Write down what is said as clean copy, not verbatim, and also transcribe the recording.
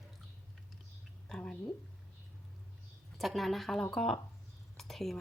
ประมาณนี้ จากนั้นนะคะเราก็ เท